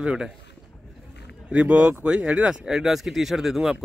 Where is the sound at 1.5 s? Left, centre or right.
Right.